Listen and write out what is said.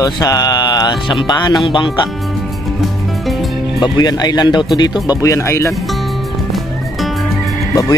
Sa sampahan ng bangka. Babuyan Island daw to dito, Babuyan Island. Babuyan.